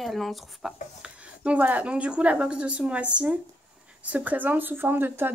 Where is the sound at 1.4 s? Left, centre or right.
Right.